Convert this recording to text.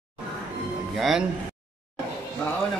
Ayan. Baon.